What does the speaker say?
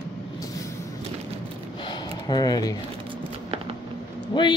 Alrighty. Where are you?